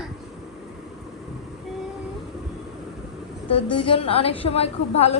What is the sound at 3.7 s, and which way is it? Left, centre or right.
A woman's voice, centre.